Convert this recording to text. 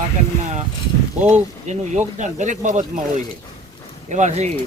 વાંકાનેરમાં બહુ જેનું યોગદાન દરેક બાબતમાં હોય છે એવા શ્રી.